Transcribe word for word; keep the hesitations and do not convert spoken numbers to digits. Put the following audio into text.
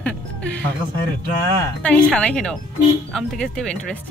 Phaka sai reta. Tang sanai hino. Am thike tebe interesting.